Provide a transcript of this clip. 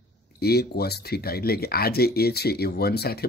એ cos theta. એટલે કે આ જે એ છે એ વન સાથે.